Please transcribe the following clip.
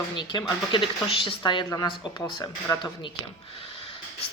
Albo kiedy ktoś się staje dla nas oposem, ratownikiem.